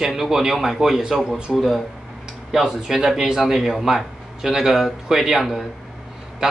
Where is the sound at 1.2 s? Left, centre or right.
Centre.